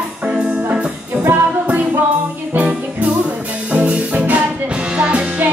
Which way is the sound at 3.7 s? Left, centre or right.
Right.